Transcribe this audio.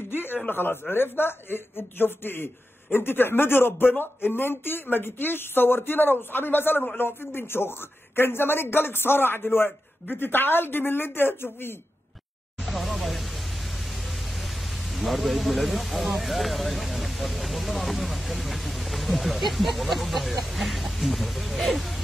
دي إحنا خلاص عرفنا إيه انت شفتي إيه. انت تحمدي ربنا ان انت ما جيتيش صورتينا أنا وأصحابي مثلا وإحنا واقفين بنشخ، كان زمانك جالك صرع دلوقتي بتتعالجي من اللي انت هتشوفيه. النهارده عيد ميلادك؟